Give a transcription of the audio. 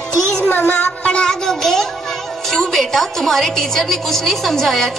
Please मम्मा, आप पढ़ा दोगे? क्यों बेटा, तुम्हारे टीचर ने कुछ नहीं समझाया?